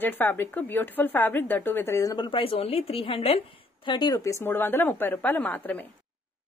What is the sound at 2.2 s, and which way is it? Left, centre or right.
Speech, left.